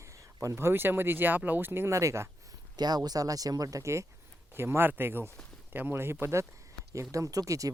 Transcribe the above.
पण भविष्यामध्ये जे आपला ऊस निघणार आहे का, त्या ऊसाला 100% हे मारते गहू. त्यामुळे ही पद्धत एकदम चुकीची.